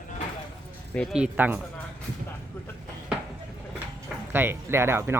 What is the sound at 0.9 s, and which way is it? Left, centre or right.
Speech, centre.